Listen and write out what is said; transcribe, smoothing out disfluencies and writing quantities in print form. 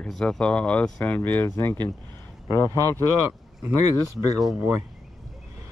Because I thought, oh, that's gonna be a zinking. But I popped it up. Look at this big old boy.